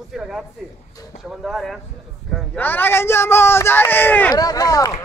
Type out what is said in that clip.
Tutti ragazzi, possiamo andare? Dai raga, andiamo, dai! Raga!